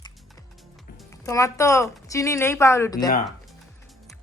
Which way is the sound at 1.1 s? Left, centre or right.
Centre.